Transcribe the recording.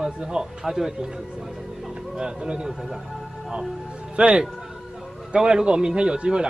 了之后，它就会停止生长，真的停止生长。好，所以各位如果明天有机会来。